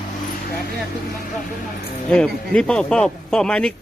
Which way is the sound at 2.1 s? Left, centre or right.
Centre.